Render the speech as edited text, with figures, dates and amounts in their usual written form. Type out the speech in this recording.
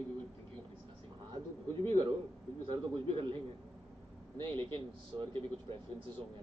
We were thinking of discussing. हाँ, तो कुछ भी करो, कुछ भी, सर तो कुछ भी कर लेंगे। नहीं, लेकिन सर के भी कुछ प्रेफरेंसेस होंगे।